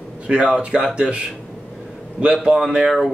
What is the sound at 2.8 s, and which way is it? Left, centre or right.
Speech, centre.